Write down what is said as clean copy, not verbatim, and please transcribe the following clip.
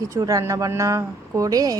কিছু রান্নাবান্না করে।